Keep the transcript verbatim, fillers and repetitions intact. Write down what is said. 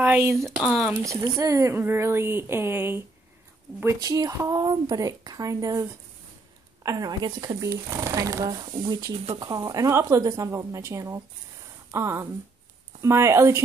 Guys, um, so this isn't really a witchy haul, but it kind of, I don't know, I guess it could be kind of a witchy book haul, and I'll upload this on both my channels. Um, my other channel.